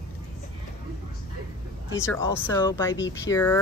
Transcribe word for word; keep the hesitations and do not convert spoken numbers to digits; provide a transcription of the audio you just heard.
These are also by Be Pure.